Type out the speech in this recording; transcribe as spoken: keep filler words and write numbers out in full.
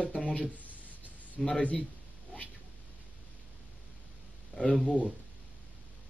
Может сморозить. Вот.